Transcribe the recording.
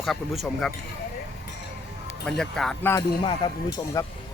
ครับคุณผู้ชมครับ บรรยากาศน่าดูมากครับคุณผู้ชมครับ